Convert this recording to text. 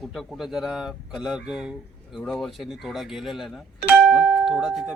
कुठं कुठं जरा कलर जो एवढ्या वर्षांनी थोडा गेलेला आहे ना, मग थोडा तिथं.